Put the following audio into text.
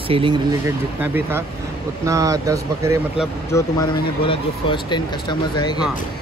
Selling related जितना भी था उतना 10 बकरे, मतलब जो तुम्हारे मैंने बोला जो फर्स्ट 10 कस्टमर्स आएंगे।